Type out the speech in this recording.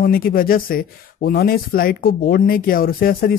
होने की वजह से उन्होंने इस फ्लाइट को बोर्ड नहीं किया और उसे ऐसा।